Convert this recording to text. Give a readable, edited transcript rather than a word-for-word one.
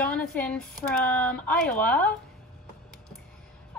Jonathan from Iowa.